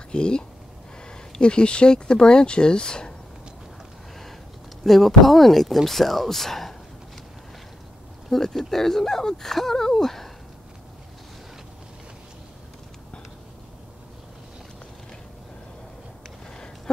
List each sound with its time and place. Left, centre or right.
0.1 s speech: left
4.8 s speech: centre
8.3 s speech: centre
16.4 s a sound: centre